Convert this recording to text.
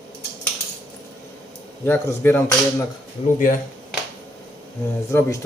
Jak rozbieram, to jednak lubię zrobić.